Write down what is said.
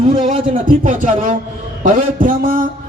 દૂર અવાજ નથી પહોંચાડવો. અયોધ્યામાં.